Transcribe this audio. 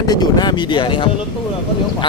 จะอยู่หน้ามีเดียนี่ครับ รถตู้เราก็เลี้ยวขวา